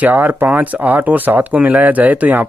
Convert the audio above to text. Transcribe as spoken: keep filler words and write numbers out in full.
चार, पाँच, आठ और सात को मिलाया जाए तो यहाँ।